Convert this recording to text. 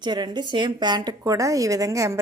ఇచ్చారండి. సేమ్ ప్యాంటుకి కూడా ఈ విధంగా.